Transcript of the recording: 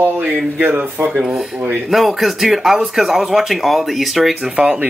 And get a fucking wait. No, cause dude, I was watching all the Easter eggs in Fallout New